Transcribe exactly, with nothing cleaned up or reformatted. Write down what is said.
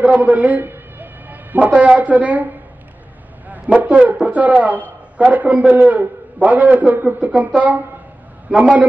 ಗ್ರಾಮದಲ್ಲಿ ಮತಯಾಚನೆ ಮತ್ತು ಪ್ರಚಾರ ಕಾರ್ಯಕ್ರಮದಲ್ಲಿ ಭಾಗವಹಿಸಿರ್ತಕ್ಕಂಥ ನಮ್ಮ.